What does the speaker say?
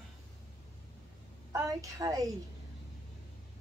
Okay.